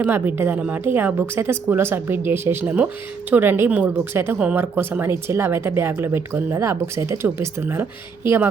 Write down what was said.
మా బిడ్డదనమాట. ఇక బుక్స్ అయితే స్కూల్లో సబ్మిట్ చేసేసినాము. చూడండి, 3 బుక్స్ అయితే హోంవర్క్ కోసం అని ఇచ్చి అవైతే బ్యాగ్లో పెట్టుకున్నది. ఆ బుక్స్ అయితే చూపిస్తున్నాను. ఇక మా